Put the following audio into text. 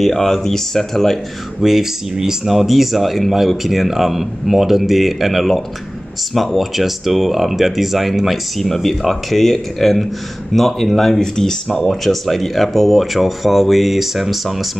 Are the Satellite Wave series. Now these are, in my opinion, modern day analog smartwatches, though their design might seem a bit archaic and not in line with the smartwatches like the Apple Watch or Huawei, Samsung.